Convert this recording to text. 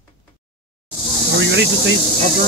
Are we ready to taste our burger?